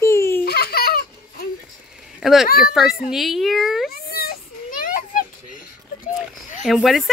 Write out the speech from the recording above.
And look, your first New Year's. And what is